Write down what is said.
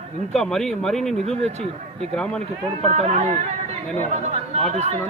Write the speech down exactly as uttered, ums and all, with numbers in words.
ఇంకా మరీ మరిన్ని నిధులు తెచ్చి ఈ గ్రామానికి తోడ్పడతానని నేను మాటిస్తున్నాను.